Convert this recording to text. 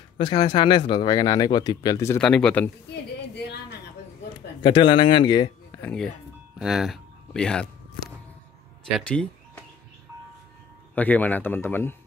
Terus kalih sanes lho pengenane kula dibel diceritani mboten. Iki ndek lanang apa korban? Gadah lanangan nggih. Nggih. Nah, lihat. Jadi bagaimana, teman-teman?